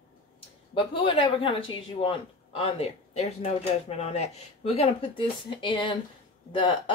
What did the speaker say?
But put whatever kind of cheese you want on there. There's no judgment on that. We're going to put this in the